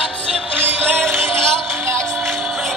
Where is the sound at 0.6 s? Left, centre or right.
Right.